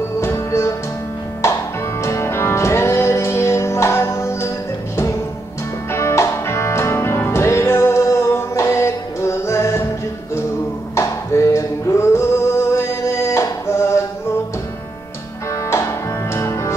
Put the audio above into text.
Buddha, Kennedy and Martin Luther King, Plato, Michelangelo, Van Gogh and Edvard Munch.